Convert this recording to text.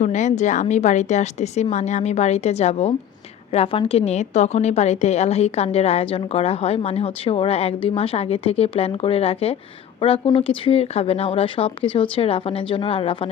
শুনে যে আমি বাড়িতে আসতেছি, মানে আমি বাড়িতে যাব রাফানকে নিয়ে, তখনই বাড়িতে এলাহি কাণ্ডের আয়োজন করা হয়। মানে হচ্ছে ওরা 1-2 মাস আগে থেকে প্ল্যান করে রাখে, ওরা কোনো কিছুই খাবে না, ওরা সব কিছু হচ্ছে রাফানের জন্য আর রাফানের।